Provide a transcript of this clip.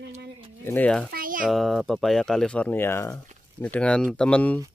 Ini ya, pepaya California. Ini dengan teman.